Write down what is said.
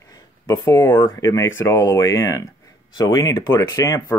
before it makes it all the way in. So we need to put a chamfer.